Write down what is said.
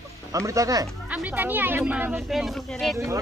अमृता कहाँ है? अमृता नहीं आई, अमृता को पेट।